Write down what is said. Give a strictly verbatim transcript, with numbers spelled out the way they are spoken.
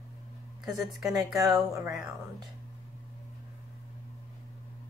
'cause it's gonna go around.